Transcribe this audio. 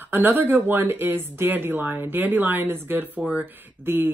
Another good one is dandelion. Dandelion is good for the